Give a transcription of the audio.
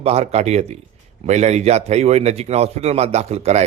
બહાર કાઢી હતી. મહિલાની ઈજા થઈ હોય નજીકના હોસ્પિટલમાં દાખલ કરાઈ.